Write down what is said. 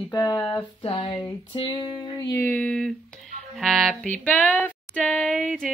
Birthday to you. Happy birthday, dear.